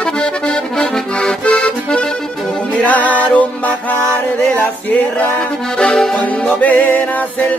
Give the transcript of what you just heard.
Lo miraron bajar de la sierra cuando apenas el